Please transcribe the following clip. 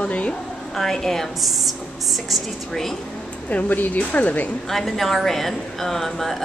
Old are you? I am 63. And what do you do for a living? I'm an RN. I'm a